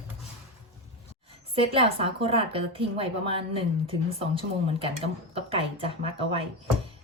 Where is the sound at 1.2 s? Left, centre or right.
Centre.